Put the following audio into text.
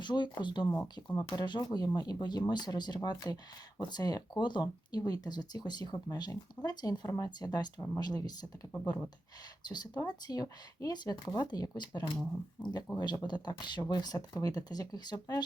Жуйку з думок, яку ми пережовуємо і боїмося розірвати оце коло і вийти з оцих усіх обмежень. Але ця інформація дасть вам можливість все-таки побороти цю ситуацію і святкувати якусь перемогу. Для когось же буде так, що ви все-таки вийдете з якихось обмежень.